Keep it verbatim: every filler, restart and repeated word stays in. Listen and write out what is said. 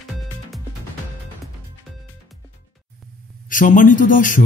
সম্মানিত দর্শক।